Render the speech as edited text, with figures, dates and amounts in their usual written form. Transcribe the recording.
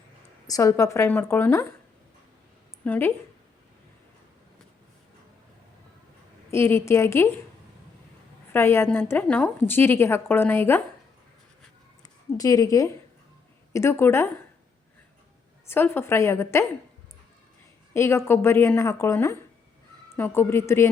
ಸ್ವಲ್ಪ ಫ್ರೈ ಮಾಡ್ಕೊಳ್ಳೋಣ. ನೋಡಿ, ಈ ರೀತಿಯಾಗಿ ಫ್ರೈ ಆದ ನಂತರ ನಾವು ಜೀರಿಗೆ ಹಾಕ್ಕೊಳ್ಳೋಣ. ಈಗ ಜೀರಿಗೆ ಇದು ಕೂಡ ಸ್ವಲ್ಪ ಫ್ರೈ ಆಗುತ್ತೆ. ಈಗ ಕೊಬ್ಬರಿಯನ್ನು ಹಾಕ್ಕೊಳ್ಳೋಣ. ನಾವು ಕೊಬ್ಬರಿ ತುರಿಯನ್ನು.